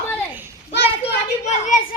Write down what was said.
મળે. બસ તું આની.